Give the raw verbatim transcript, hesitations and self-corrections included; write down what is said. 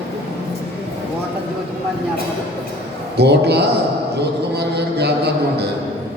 కోట్ల జ్యోతికుమార్ జ్ఞాపకం. కోట్ల జ్యోతికుమార్ గారి జ్ఞాపకార్థం ఉండే.